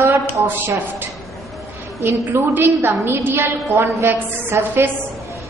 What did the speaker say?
Third of shaft, including the medial convex surface.